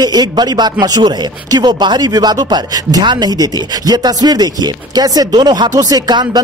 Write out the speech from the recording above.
एक बड़ी बात मशहूर है कि वो बाहरी विवादों पर ध्यान नहीं देते। ये तस्वीर देखिए, कैसे दोनों हाथों से कान बंद।